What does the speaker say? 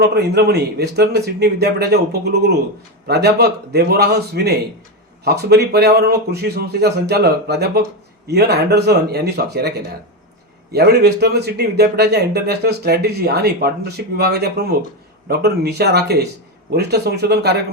Doctor Indramani, western Sydney विद्यापीठाच्या उपकुलगुरू प्राध्यापक देबोराह स्विने, हॉक्सबरी पर्यावरण व कृषी संस्थेच्या संचालक प्राध्यापक इयन अँडरसन यांनी स्वाक्षऱ्या केल्या. यावेळी वेस्टर्न सिडनी विद्यापीठाच्या इंटरनॅशनल स्ट्रॅटेजी आणि पार्टनरशिप विभागाच्या प्रमुख डॉक्टर निशा राकेश, वरिष्ठ संशोधन कार्यक्रम.